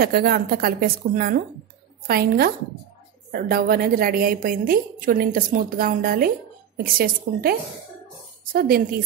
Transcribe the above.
చక్కగా అంతా కలిపేసుకుంటున్నాను. ఫైన్గా డవ్ అనేది రెడీ అయిపోయింది. చూడండి, ఇంత స్మూత్గా ఉండాలి మిక్స్ చేసుకుంటే. సో దీన్ని.